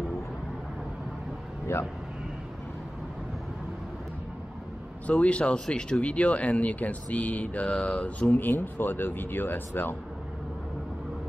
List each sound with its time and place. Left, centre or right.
5.0 s speech: left
8.4 s speech: left